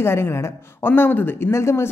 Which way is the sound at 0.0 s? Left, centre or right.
Left.